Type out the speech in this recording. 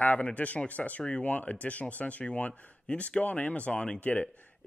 Have an additional accessory you want, additional sensor you want, you just go on Amazon and get it.